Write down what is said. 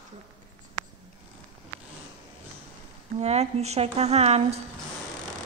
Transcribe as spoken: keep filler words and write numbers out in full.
Yeah, you shake her hand.